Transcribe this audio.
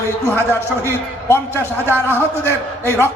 এই 2000 শহীদ, 50,000 আহতদের এই রক্ত।